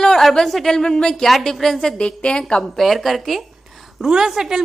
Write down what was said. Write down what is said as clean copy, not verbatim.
और urban settlement में क्या डिफरेंस है देखते हैं कंपेयर करके। Rural settlement.